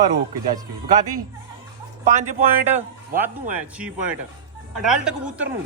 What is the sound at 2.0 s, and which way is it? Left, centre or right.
Speech, right.